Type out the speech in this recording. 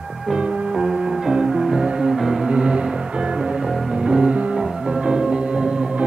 (no speech)